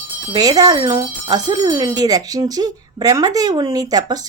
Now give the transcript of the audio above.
వేదాలను అసురుల నుండి రక్షించి బ్రహ్మదేవుణ్ణి తపస్సు.